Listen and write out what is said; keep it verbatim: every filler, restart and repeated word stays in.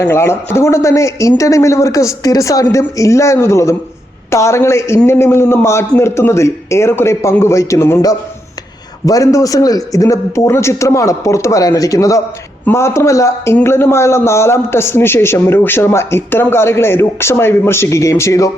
താരങ്ങളാണ്. അതുകൊണ്ട് തന്നെ ഇന്ത്യൻ ടീമിൽ ഇവർക്ക് സ്ഥിര സാന്നിധ്യം ഇല്ല എന്നുള്ളതും താരങ്ങളെ ഇന്ത്യൻ ടീമിൽ നിന്ന് മാറ്റി നിർത്തുന്നതിൽ ഏറെക്കുറെ പങ്കുവഹിക്കുന്നുമുണ്ട്. വരും ദിവസങ്ങളിൽ ഇതിന്റെ പൂർണ്ണ ചിത്രമാണ് പുറത്തു വരാനിരിക്കുന്നത്. മാത്രമല്ല, ഇംഗ്ലണ്ടുമായുള്ള നാലാം ടെസ്റ്റിന് ശേഷം രോഹിത് ശർമ്മ ഇത്തരം കാര്യങ്ങളെ രൂക്ഷമായി വിമർശിക്കുകയും ചെയ്തു.